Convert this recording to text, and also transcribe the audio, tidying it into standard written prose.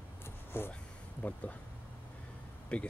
Boy, I want the biggest.